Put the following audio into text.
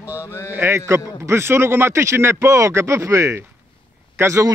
Ecco, persone come a te ce n'è poche, Peppe. Che sono.